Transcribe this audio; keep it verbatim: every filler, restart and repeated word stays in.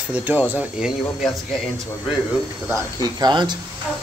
For the doors, haven't you? And you won't be able to get into a room without a key card.